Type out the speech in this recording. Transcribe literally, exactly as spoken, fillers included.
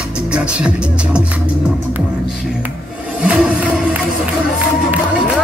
같이 인정해서는 너무 관심.